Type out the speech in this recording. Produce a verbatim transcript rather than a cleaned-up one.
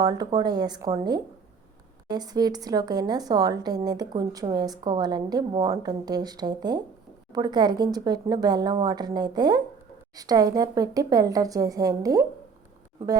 Salt కూడా వేసుకోండి. ఏ స్వీట్స్లోకైనా salt అనేది కొంచెం వేసుకోవాలండి, బాగుంటుంది టేస్ట్ అయితే. ఇప్పుడు కరిగించి పెట్టిన బెల్లం వాటర్ని అయితే స్ట్రైనర్ పెట్టి ఫిల్టర్ చేసేయండి.